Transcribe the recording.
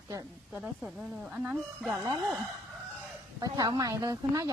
จะได้เสร็จเร็วๆ อันนั้นหยอดแล้วลูก ไปแถวใหม่เลยคุณแม่หยอด